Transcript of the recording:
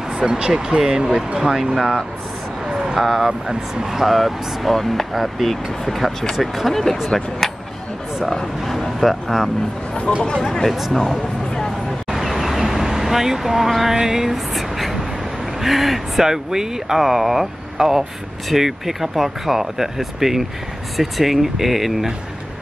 Some chicken with pine nuts and some herbs on a big focaccia. So it kind of looks like a pizza, but it's not. Hi you guys. So we are off to pick up our car that has been sitting in